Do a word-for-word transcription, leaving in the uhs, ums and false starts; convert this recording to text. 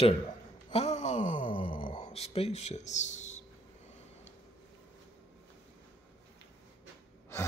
Oh, spacious.